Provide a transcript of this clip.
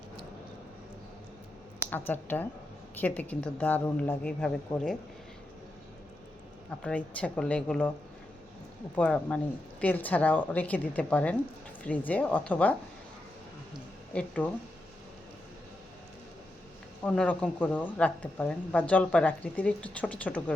আচারটা খেতে কিন্তু দারুণ লাগে এইভাবে করে। আপনারা ইচ্ছা করলে এগুলো মানে তেল ছাড়াও রেখে দিতে পারেন ফ্রিজে, অথবা একটু অন্যরকম করেও রাখতে পারেন, বা জলপাইয়ের আকৃতির একটু ছোট ছোট করে।